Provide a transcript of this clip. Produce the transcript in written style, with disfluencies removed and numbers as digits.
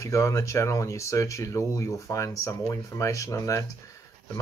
If you go on the channel and you search Elul, you'll find some more information on that. The